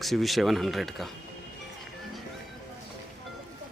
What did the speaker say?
XUV 700 का।